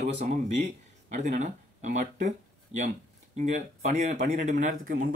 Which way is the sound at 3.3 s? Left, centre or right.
Right.